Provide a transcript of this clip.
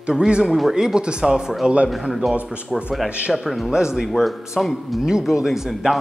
The reason we were able to sell for $1,100 per square foot at Sheppard and Leslie, where some new buildings in